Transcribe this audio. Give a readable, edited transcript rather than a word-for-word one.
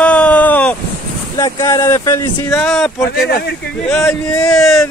La cara de felicidad porque A ver, qué bien. ¡Ay, viene!